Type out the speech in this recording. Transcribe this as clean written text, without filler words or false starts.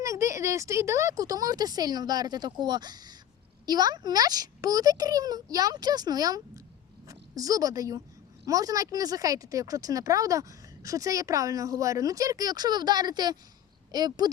Стоїть далеко, то можете сильно вдарити такого. І вам м'яч полетить рівно. Я вам чесно, я вам зуба даю. Можете навіть мене захейтити, якщо це неправда, що це я правильно говорю. Ну тільки якщо ви вдарите по